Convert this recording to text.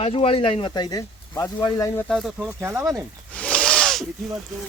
બાજુવાળી line બતાવી દે. બાજુવાળી line બતાવે તો થોડો ખ્યાલ આવે ને એમ. એથી વાત જો.